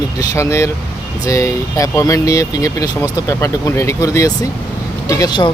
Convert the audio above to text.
ইমিগ্রেশনের যে অ্যাপয়েন্টমেন্ট নিয়ে ফিঙ্গারপ্রিন্টের সমস্ত paper document ready করে দিয়েছি, টিকিট সহ।